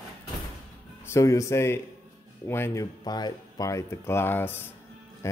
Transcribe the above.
So you say when you buy the glass.